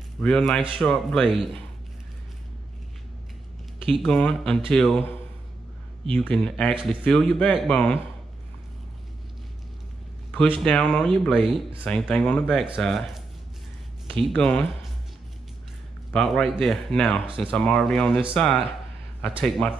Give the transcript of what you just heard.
Real nice sharp blade. Keep going until you can actually feel your backbone. Push down on your blade. Same thing on the back side. Keep going. About right there. Now, since I'm already on this side, I take my